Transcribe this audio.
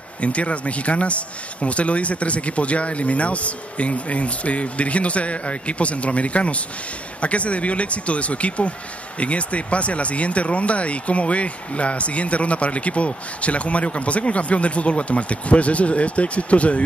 En tierras mexicanas, como usted lo dice, tres equipos ya eliminados, dirigiéndose a equipos centroamericanos. ¿A qué se debió el éxito de su equipo en este pase a la siguiente ronda y cómo ve la siguiente ronda para el equipo Xelajú Mario Camposeco, el campeón del fútbol guatemalteco? Pues este éxito se debió